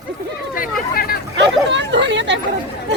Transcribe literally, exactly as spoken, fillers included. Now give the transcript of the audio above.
आता तोंड धुवून येत आहे परत.